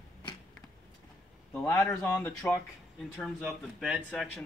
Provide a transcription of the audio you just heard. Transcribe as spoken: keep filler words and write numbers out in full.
The ladders on the truck in terms of the bed section.